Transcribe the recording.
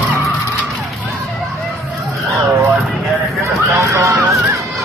So once again, if you're the cell phone.